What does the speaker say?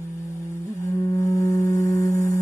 (no speech)